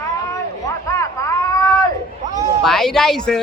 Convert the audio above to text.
ไปได้เส